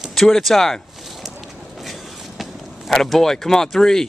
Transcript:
Two at a time. Atta boy. Come on, three.